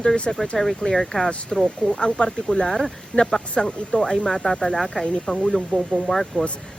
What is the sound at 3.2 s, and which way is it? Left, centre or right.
Speech, left.